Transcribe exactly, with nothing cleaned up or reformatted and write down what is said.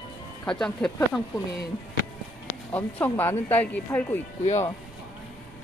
가장 대표 상품인 엄청 많은 딸기 팔고 있고요.